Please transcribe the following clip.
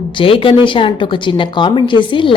జై గణేష అంటూ ఒక చిన్న కామెంట్ చేసి.